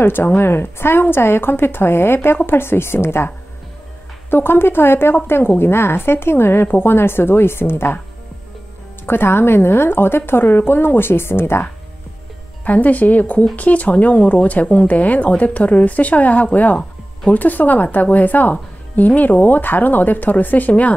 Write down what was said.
설정을 사용자의 컴퓨터에 백업할 수 있습니다. 또 컴퓨터에 백업된 곡이나 세팅을 복원할 수도 있습니다. 그 다음에는 어댑터를 꽂는 곳이 있습니다. 반드시 GOKI 전용으로 제공된 어댑터를 쓰셔야 하고요. 볼트수가 맞다고 해서 임의로 다른 어댑터를 쓰시면